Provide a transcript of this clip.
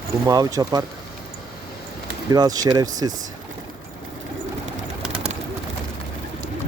Bu mavi çapar biraz şerefsiz.